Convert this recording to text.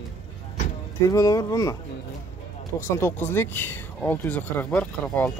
Telefon nomer bumi? 99lik 641 46.